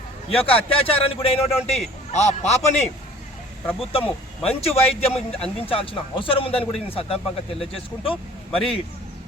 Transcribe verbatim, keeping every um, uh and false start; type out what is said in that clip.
ఈ యొక్క అత్యాచారానికి గురైనటువంటి ఆ పాపని ప్రభుత్వము మంచి వైద్యం అందించాల్సిన అవసరం ఉందని కూడా నేను సందర్భంగా తెలియజేసుకుంటూ మరి.